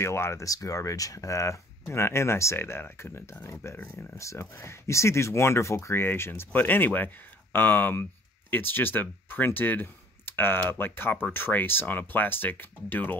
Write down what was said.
A lot of this garbage, and I say that I couldn't have done any better, you know. So you see these wonderful creations, but anyway, it's just a printed like copper trace on a plastic doodle.